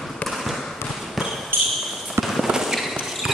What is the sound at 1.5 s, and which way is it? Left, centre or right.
Basketball bounce, right.